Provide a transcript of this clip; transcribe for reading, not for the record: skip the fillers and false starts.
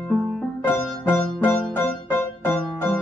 (no speech)